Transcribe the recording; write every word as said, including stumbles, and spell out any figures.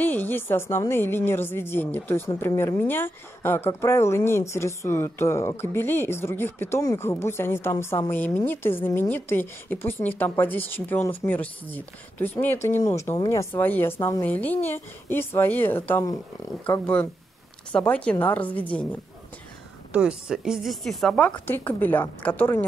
Есть основные линии разведения. То есть, например, меня, как правило, не интересуют кобели из других питомников, будь они там самые именитые, знаменитые, и пусть у них там по десять чемпионов мира сидит. То есть мне это не нужно. У меня свои основные линии и свои там как бы собаки на разведение. То есть из десяти собак три кобеля, которые не